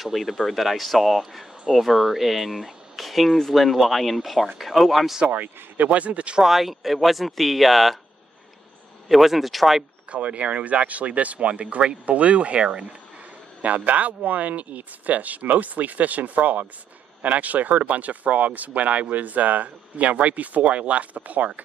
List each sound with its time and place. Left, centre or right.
0.0 s speech: centre
5.2 s speech: right
6.4 s speech: centre
9.1 s speech: centre
10.1 s speech: right
13.6 s speech: right